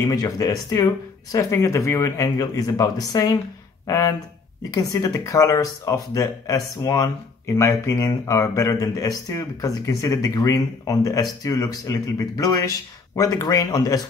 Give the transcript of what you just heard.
Image of the S2. So I think that the viewing angle is about the same, and you can see that the colors of the S1, in my opinion, are better than the S2, because you can see that the green on the S2 looks a little bit bluish, where the green on the S1